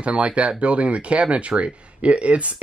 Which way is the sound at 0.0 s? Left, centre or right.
Right.